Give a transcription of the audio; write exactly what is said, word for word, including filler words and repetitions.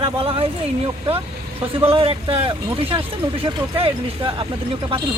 বলা হয় যে এই নিয়োগটা সচিবালয়ের একটা নোটিশ আসছে, নোটিশের প্রক্রিয়া এই জিনিসটা আপনাদের নিয়োগটা বাতিল।